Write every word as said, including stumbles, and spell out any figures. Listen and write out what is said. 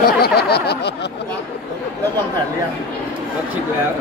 แล้ววางแผนหรือยัง ก็คิดแล้ว